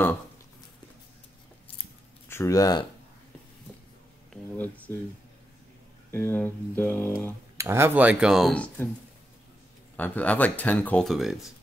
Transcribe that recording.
True that. Let's see. And I have like 10 cultivates.